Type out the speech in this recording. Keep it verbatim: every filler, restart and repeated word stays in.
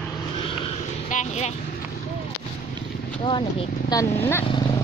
Đây, đi đây. Con này thiệt tình á.